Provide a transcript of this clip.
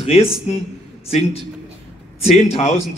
Dresden sind Zehntausende.